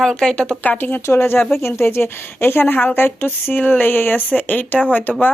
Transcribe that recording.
হালকা এটা তো কাটিংয়ে চলে যাবে, কিন্তু এই যে এখানে হালকা একটু সিল লেগে গেছে, এইটা হয়তোবা।